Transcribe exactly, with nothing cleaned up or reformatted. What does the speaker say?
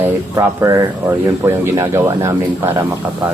Proper or yun po yung ginagawa namin para makapag.